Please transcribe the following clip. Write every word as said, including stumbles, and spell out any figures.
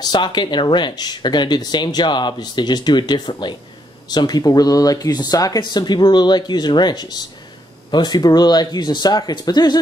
Socket and a wrench are gonna do the same job, just they just do it differently. Some people really like using sockets, some people really like using wrenches. Most people really like using sockets, but there's a